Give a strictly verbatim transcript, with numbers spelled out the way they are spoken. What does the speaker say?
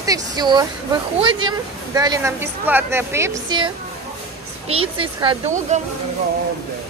И все, выходим. Дали нам бесплатное пепси с пиццей, с хот-догом.